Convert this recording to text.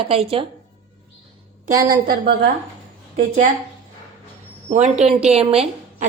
टाकायचं. त्यानंतर बघा, त्याच्यात 120 ml.